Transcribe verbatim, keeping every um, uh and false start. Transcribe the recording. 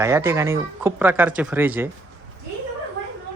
या ठिकाणी खूप प्रकारचे फ्रीज आहे.